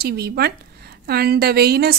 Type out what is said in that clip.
V1, and the vein is